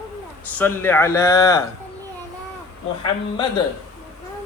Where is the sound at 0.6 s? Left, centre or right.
Centre.